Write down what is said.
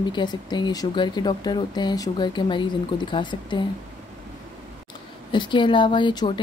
भी कह सकते हैं। ये शुगर के डॉक्टर होते हैं, शुगर के मरीज़ इनको दिखा सकते हैं। इसके अलावा ये छोटे।